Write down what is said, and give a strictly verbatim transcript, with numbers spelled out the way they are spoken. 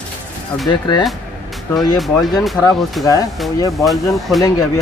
अब देख रहे हैं तो ये बॉल जॉइंट ख़राब हो चुका है, तो ये बॉल जॉइंट खोलेंगे अभी।